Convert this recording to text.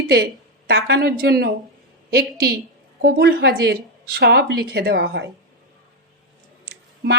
তাকানোর জন্য একটি কবুল হজের সব লিখে দেওয়া হয়। মা।